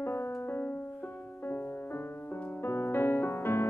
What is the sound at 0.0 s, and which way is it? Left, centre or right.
Music, left.